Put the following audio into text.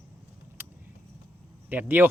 แดดเดียว